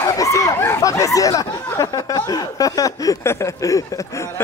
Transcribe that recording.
Pra piscina! Pra piscina!